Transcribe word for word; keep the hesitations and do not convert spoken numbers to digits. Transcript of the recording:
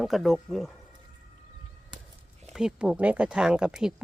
มันกระดกอยู่ พริกปลูกในกระถางกับพริก